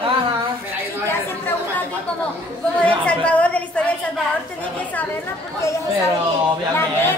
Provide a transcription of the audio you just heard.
Si te hacen preguntas así como de El Salvador, de la historia de El Salvador, tenés que saberla porque ella se sabe que obviamente.